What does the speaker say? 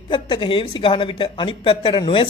පැත්තක හේවිසි ගහන විට අනිත් පැත්තට.